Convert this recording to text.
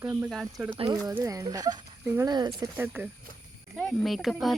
ഒന്ന് കാണിച്ചു കൊടുക്കും. അയ്യോ, അത് വേണ്ട, നിങ്ങൾ സെറ്റാക്ക്. മേക്കപ്പ്.